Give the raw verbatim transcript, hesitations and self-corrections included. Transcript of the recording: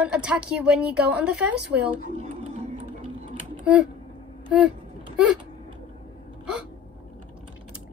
Attack you when you go on the Ferris wheel.